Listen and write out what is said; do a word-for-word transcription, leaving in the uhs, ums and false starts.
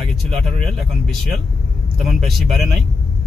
আগে ছিল আঠারো রিয়াল, এখন বিশ রিয়াল, তেমন বেশি বাড়ে নাই।